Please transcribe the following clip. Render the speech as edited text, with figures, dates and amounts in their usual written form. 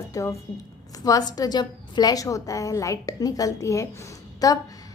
सकते हो। फर्स्ट जब फ्लैश होता है, लाइट निकलती है, तब।